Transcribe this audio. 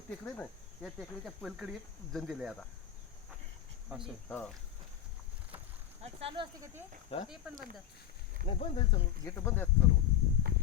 टेकडे ना, या टेकडीच्या पलीकडे एक जंदिल आहे आता. असं. हा. आज चालू असते का ते? हा? ते पण बंद. नाही, बंद आहे सर्व, गेट बंद आहेत सर्व.